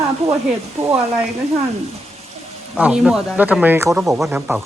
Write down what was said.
พวกเห็ดพวกอะไรก็ช่าง อ้าว มีหมดอะ แล้วทำไมเขาต้องบอกว่าน้ำเปล่า